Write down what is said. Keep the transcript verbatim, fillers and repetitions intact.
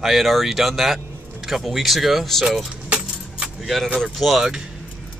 I had already done that a couple weeks ago, so we got another plug.